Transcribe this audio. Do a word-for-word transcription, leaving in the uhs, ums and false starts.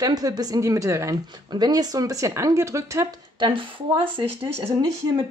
Stempel bis in die Mitte rein. Und wenn ihr es so ein bisschen angedrückt habt, dann vorsichtig, also nicht hier mit